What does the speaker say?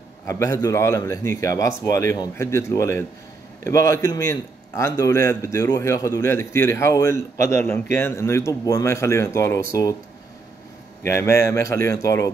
عم بهدلوا العالم اللي هنيك، عم بعصبوا عليهم بحجة الولد. بقى كل مين عنده أولاد بده يروح ياخذ أولاد كتير، يحاول قدر الإمكان انه يضبهم، ما يخليهم يطالعوا صوت، يعني ما يخليهم يطالعوا.